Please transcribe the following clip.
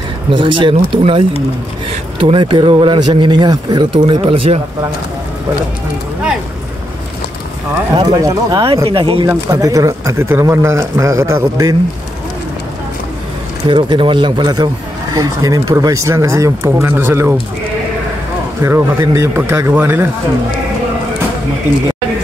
Nasaksiyan, no? Tunay. Tunay pero wala na siyang hininga. Pero tunay pala siya. Ay, tinahilang pala. At ito naman na nakakatakot din. Pero kinawan lang pala to. In-improvise lang kasi yung foam nandun sa loob. Pero matindi yung pagkagawa nila. Matindi.